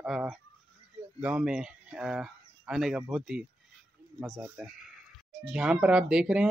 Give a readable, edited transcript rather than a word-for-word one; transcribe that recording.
गांव में आने का बहुत ही मज़ा आता है। यहाँ पर आप देख रहे हैं।